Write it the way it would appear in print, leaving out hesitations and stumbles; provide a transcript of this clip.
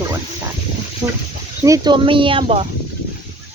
สวนสัตว์ นี่ตัวเมียบ่